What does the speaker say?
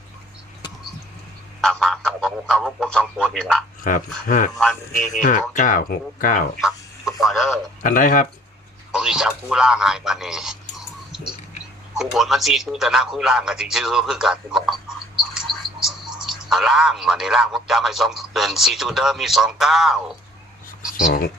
ครับ 59 กับ 69 วงกลมสองตัวนี่ล่ะ ครับ 5 59 69 ต่อเด้อ อันใดครับ ผมสิจับคู่ล่างให้บัดนี้ คู่บนมันสี่ชุด แต่นะคู่ล่างก็สิชื่อคือกันบอก ล่างบัดนี้ล่างผมจับให้สอง เป็นสี่ชุดเด้อ มี 29 2